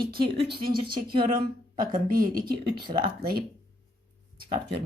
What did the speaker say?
2, 3 zincir çekiyorum. Bakın 1, 2, 3 sıra atlayıp çıkartıyorum.